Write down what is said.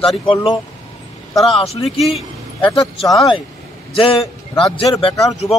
জারি করলো? তারা আসলে কি এটা চায় যে রাজ্যের বেকার যুবক